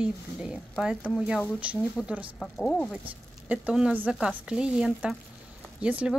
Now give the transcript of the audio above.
Библии, поэтому я лучше не буду распаковывать. Это у нас заказ клиента. Если вы